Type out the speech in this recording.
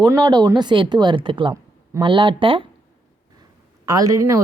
ஒன்றோட ஒன்று சேர்த்து வறுத்துக்கலாம். மல்லாட்டை ஆல்ரெடி நான்.